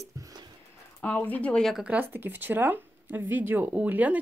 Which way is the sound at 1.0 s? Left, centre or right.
Centre.